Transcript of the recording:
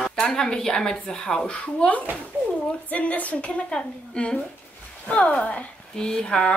Dann haben wir hier einmal diese Hausschuhe. Sind das von Kindergarten? Mhm. Oh. Die